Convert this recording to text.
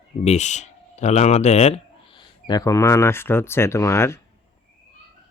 20। তাহলে আমাদের দেখো মান আসলো হচ্ছে তোমার।